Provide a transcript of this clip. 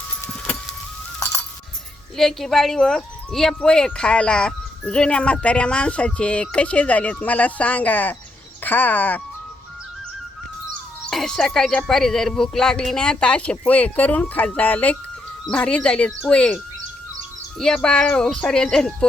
लेकी बाळी व ये पोहे खायला. जुन्या म्हाताऱ्या माणसाचे कसे झालेत मला सांगा. खा. सकाळच्या पारी जर भूक लागली ना तर असे पोहे करून खात जा. लय भारी झालेत पोहे. या बाळ सगळेजण.